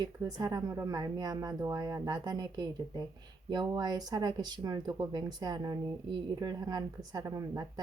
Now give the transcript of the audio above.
그 사람으로 말미암아 노하여 나단에게 이르되 여호와의 살아계심을 두고 맹세하노니 이 일을 행한 그 사람은.